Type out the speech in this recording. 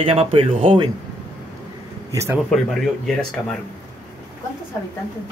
Se llama Pueblo Joven y estamos por el barrio Lleras Camargo. ¿Cuántos habitantes?